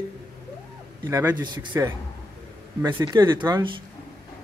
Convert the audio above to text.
Il avait du succès. Mais ce qui est étrange,